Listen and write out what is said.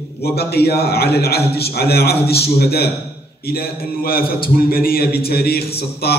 وبقي على عهد الشهداء إلى أن وافته المنية بتاريخ 16.